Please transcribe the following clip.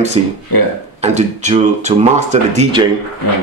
MC. Yeah. And to master the DJing.